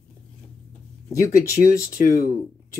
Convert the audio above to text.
You could choose to